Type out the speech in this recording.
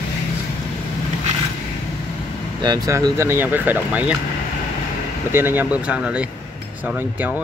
Giờ em sẽ hướng dẫn anh em cách khởi động máy nhé. Đầu tiên anh em bơm xăng vào lên, sau đó anh kéo.